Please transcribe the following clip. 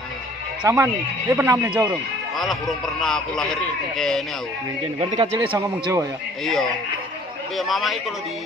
Saman, ini pernah mulih Jawa urung? Malah kurang pernah, aku lahir kene aku. Mungkin berarti kecil iso ngomong Jawa ya. Iya. Iya, mama iku lho di.